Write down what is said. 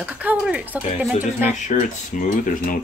카카오를 썼기 때문에 좀 더. Just make sure it's smooth. There's no